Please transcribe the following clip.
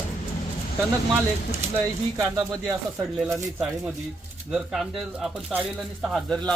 टणक माल आहे, कुठलाही कांदामध्ये असा सडलेला नाही चाळीमध्ये. जर कांदे आपण चाळीला नुसता हात जरी.